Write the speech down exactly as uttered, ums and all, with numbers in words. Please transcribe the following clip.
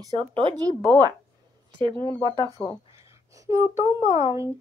Eu tô de boa. Segundo Botafogo. Eu tô mal, hein?